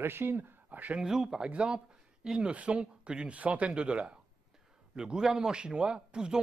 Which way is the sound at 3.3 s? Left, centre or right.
Right.